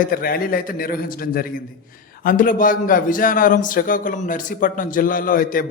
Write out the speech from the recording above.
అయితే ర్యాలీలు అయితే నిర్వహించడం జరిగింది. అందులో భాగంగా విజయనగరం, శ్రీకాకుళం, నర్సీపట్నం జిల్లాలో అయితే